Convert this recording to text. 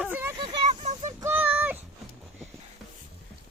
Sıra kaka yapmasın, koş.